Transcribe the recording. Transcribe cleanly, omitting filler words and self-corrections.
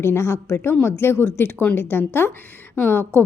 ಪುಡಿನ ಹಾಕಿಬಿಟ್ಟು ಮೊದಲೇ ಹುರಿದಿಟ್ಕೊಂಡಿದ್ದಂಥ.